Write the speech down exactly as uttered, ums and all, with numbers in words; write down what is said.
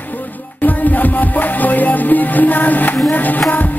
Kozwa ngai na maboko ya Big.